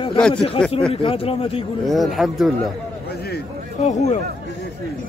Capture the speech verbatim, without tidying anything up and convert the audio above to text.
ما تيخسروا لك هضره ما تيقولوا. الحمد لله. أخويا.